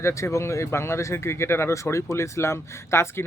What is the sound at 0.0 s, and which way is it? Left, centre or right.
Speech, left.